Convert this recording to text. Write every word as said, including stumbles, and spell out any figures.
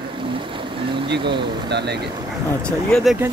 मूंजी को डालेंगे। अच्छा, ये देखें।